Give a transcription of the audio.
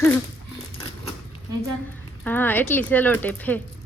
હે જાન? હા, એટલી સેલો ટેપ હે.